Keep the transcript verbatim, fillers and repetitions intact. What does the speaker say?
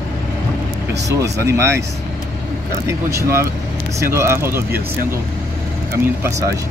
Pessoas, animais. O cara tem que continuar sendo a rodovia, sendo caminho de passagem.